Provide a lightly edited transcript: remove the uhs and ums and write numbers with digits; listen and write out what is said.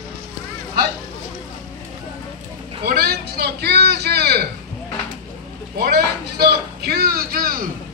はい、オレンジの90、オレンジの90。